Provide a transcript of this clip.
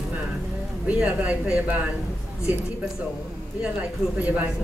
มา วิทยาลัยพยาบาลสิทธิประสงค์ วิทยาลัยครูพยาบาล